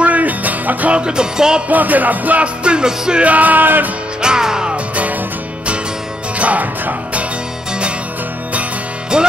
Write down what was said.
I conquered the ballpark and I blasphemed the sea. I'm Cobb. Cobb, Cobb. Well,